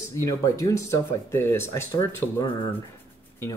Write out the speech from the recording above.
You know, by doing stuff like this, I started to learn, you know,